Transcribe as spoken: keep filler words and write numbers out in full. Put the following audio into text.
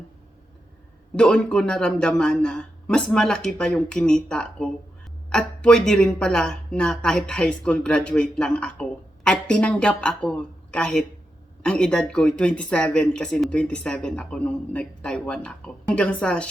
Doon ko naramdaman na mas malaki pa yung kinita ko. At pwede rin pala na kahit high school graduate lang ako. At tinanggap ako kahit ang edad ko ay twenty-seven kasi twenty-seven ako nung nag-Taiwan ako. Hanggang sa